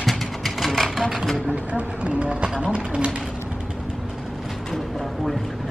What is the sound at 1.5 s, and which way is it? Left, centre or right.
Speech, right.